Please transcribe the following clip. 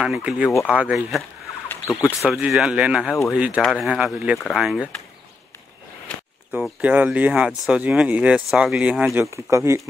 आने के लिए वो आ गई है, तो कुछ सब्जी जान लेना है, वही जा रहे हैं, अभी लेकर आएंगे। तो क्या लिए हैं आज सब्जी में, ये साग लिए हैं जो कि कभी।